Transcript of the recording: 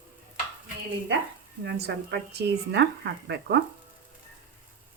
ಮೇಲಿಂದ ಇನ್ನೊಂದು ಸ್ವಲ್ಪ ಚೀಸ್ನ ಹಾಕಬೇಕು.